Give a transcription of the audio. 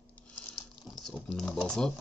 Let's open them both up.